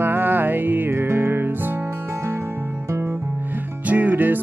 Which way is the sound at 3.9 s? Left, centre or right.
Right.